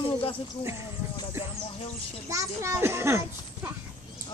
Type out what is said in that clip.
Lugar assim que o namorado dela morreu, o cheiro dele Dá pra ver lá de perto.